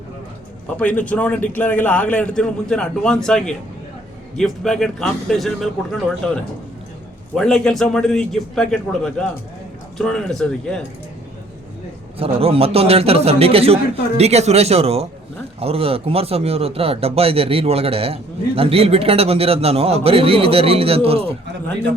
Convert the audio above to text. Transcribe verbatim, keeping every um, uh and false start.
ಪಾಪ ಇನ್ನೂ ಚುನಾವಣೆ ಡಿಕ್ಲೇರ್ ಆಗಿಲ್ಲ, ಆಗಲೇ ಎರಡು ತಿಂಗಳು ಮುಂಚೆನೇ ಅಡ್ವಾನ್ಸ್ ಆಗಿ gift packet competition ಮೇಲೆ ಕೊಟ್ಕೊಂಡು ಹೊರಟವ್ರೆ. ಒಳ್ಳೆ ಕೆಲಸ ಮಾಡಿದ್ರೆ ಈ ಗಿಫ್ಟ್ ಪ್ಯಾಕೆಟ್ ಕೊಡಬೇಕಾ ಚುನಾವಣೆ ನಡೆಸೋದಕ್ಕೆ? ಸರ್, ಅವರು ಮತ್ತೊಂದು ಹೇಳ್ತಾರೆ sir, D K Shiva D K Suresh ಅವರು, ಅವ್ರ ಕುಮಾರಸ್ವಾಮಿ ಅವ್ರ ಹತ್ರ ಡಬ್ಬ ಇದೆ ರೀಲ್ ಒಳಗಡೆ, ನಾನು ರೀಲ್ ಬಿಟ್ಕೊಂಡೇ ಬಂದಿರೋದು ನಾನು, ಬರೀ ರೀಲ್ ಇದೆ, ರೀಲ್ ಇದೆ ಅಂತ ತೋರಿಸ್ತೀನಿ. ನನ್ನ.